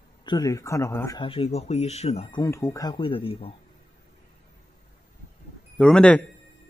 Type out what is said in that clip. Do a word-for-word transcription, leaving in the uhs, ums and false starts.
这里看着好像是还是一个会议室呢，中途开会的地方。有人没得？